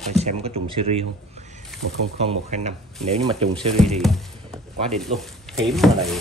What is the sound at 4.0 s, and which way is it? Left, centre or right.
Speech, centre.